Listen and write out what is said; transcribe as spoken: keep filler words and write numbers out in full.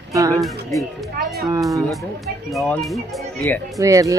Ah. Drink. Ah. You got the all the rear. Where?